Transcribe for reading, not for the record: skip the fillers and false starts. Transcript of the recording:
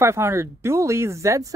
500 Dually Z.